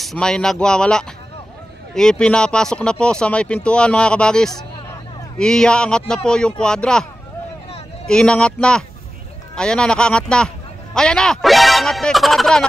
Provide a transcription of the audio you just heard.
May nagwawala. Ipinapasok na po sa may pintuan mga kabagis. Iaangat na po yung kwadra. Inangat na. Ayan na, nakaangat na. Ayan na! Nakaangat na yung kwadra.